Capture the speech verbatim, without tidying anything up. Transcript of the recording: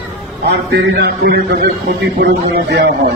আর দেরি না করে তাদের ক্ষতিপূরণগুলো দেওয়া হয়।